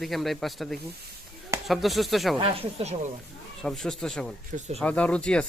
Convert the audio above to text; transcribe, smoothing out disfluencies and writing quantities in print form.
দেখি আমরা এই পাশটা দেখি। সব তো সুস্থ সবল? হ্যাঁ, সুস্থ সবল ভাই। সব সুস্থ সবল। সুস্থ। খাওয়া দাওয়ার রুচি আছে।